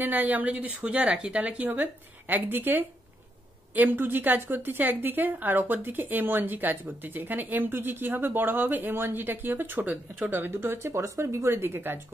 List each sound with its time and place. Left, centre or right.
0.0 s a woman's voice: right